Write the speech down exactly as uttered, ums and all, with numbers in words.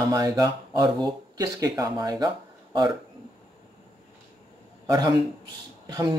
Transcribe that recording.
आएगा और वो किसके काम आएगा। और और हम हम।